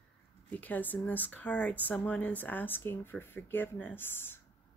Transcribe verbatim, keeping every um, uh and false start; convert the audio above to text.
Because in this card, someone is asking for forgiveness.